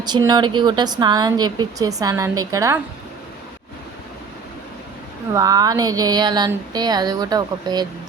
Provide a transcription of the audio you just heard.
చిన్నోడికి కూడా స్నానం చేపించేసానండి ఇక్కడ. వాని చేయాలంటే అది కూడా ఒక పెద్ద.